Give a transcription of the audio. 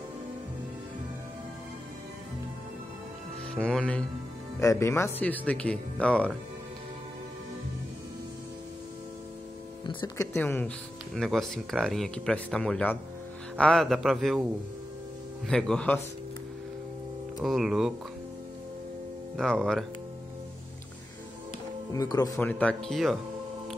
Fone. É bem macio isso daqui, da hora. Não sei porque tem uns negocinho clarinho aqui, parece que tá molhado. Ah, dá pra ver o negócio. Ô, louco. Da hora. O microfone tá aqui, ó.